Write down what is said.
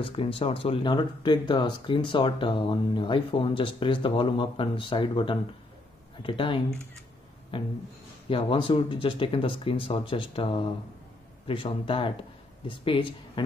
Screenshot. So in order to take the screenshot on your iPhone, just press the volume up and side button at a time, and yeah, once you just taken the screenshot, just press on that this page. And